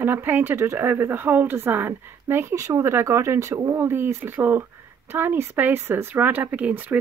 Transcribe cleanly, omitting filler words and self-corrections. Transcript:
And I painted it over the whole design, making sure that I got into all these little tiny spaces right up against where